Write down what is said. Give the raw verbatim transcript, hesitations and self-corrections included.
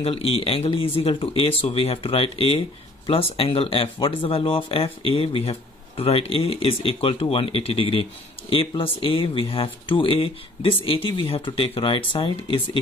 Angle E. Angle E is equal to A, so we have to write A plus angle F. What is the value of F? A, we have to write A is equal to one eighty degree. A plus A, we have two A. This eighty we have to take right side, is